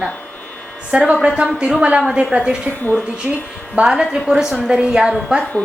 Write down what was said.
सर्वप्रथम तिरुमलामध्ये प्रतिष्ठित मूर्तीची बालत्रिपुर सुंदरी या रूपात पूजा.